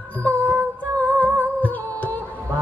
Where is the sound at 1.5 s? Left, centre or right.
Left.